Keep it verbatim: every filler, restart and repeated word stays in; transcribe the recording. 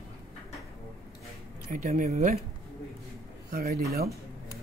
এটা আমি এভাবে লাগাই দিলাম।